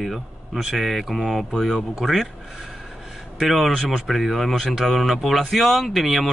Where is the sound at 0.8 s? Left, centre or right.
Centre.